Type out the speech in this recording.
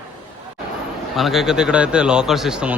మనకైతే ఇక్కడ అయితే లాకర్ సిస్టమ్.